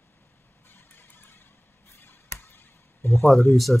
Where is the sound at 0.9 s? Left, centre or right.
Left.